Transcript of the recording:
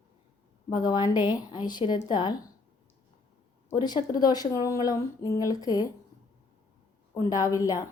ഭഗവാന്റെ ഐശ്വര്യത്താൽ ഒരു ശത്രുദോഷങ്ങളും നിങ്ങൾക്ക് ഉണ്ടാവില്ല.